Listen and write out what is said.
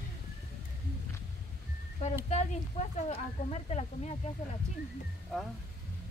Pero estás dispuesto a comerte la comida que hace la china. Ah.